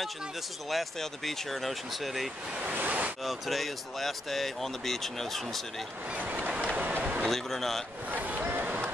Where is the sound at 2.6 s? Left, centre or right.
Right.